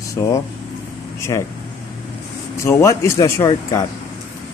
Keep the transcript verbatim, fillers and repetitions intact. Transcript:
So, check. So, what is the shortcut?